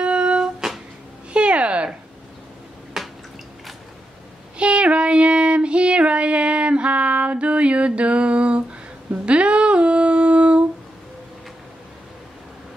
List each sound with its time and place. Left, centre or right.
0.0 s music: right
1.3 s a sound: right
2.9 s drip: centre
4.6 s child singing: right
9.1 s humming: right